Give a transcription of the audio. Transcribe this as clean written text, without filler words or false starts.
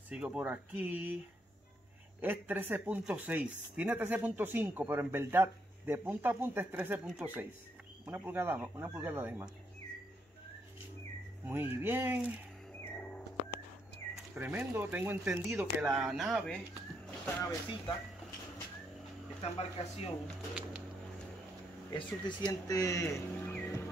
Sigo por aquí. Es 13.6. Tiene 13.5, pero en verdad de punta a punta es 13.6. Una pulgada de más. Muy bien. Tremendo. Tengo entendido que la nave, esta navecita, esta embarcación, es suficiente.